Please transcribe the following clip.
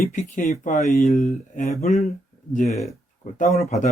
APK 파일 앱을 이제 다운을 받아.